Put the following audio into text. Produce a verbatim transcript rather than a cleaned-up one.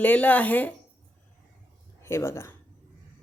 आहे. हे बघा.